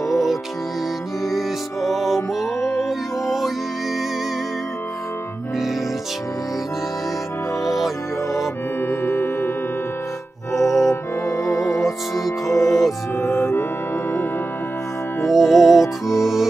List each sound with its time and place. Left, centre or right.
0.1 s music: centre
7.6 s music: centre
8.8 s music: left
10.5 s music: left
12.6 s music: centre
13.2 s music: left
15.2 s music: centre